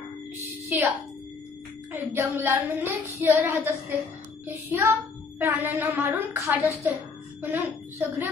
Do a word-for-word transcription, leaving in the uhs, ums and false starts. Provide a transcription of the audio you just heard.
सिंह. जंगलामध्ये सिंह राहत असते. ते सिंह प्राण्यांना मारून खात असते, म्हणून सगळे.